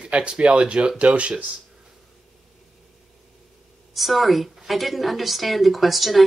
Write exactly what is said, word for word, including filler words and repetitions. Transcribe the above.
Expialidocious. Sorry, I didn't understand the question. I